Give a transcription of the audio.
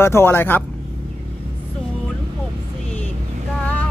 อร์โทรอะไรครับ 0649